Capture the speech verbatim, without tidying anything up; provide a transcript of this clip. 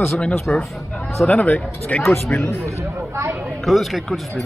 Serenas bøf. Så den er væk. Skal ikke gå til spil. Kødet skal ikke gå til spil.